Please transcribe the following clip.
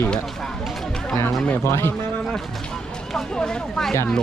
อีกอะ นางน้ำแม่พลอย จัน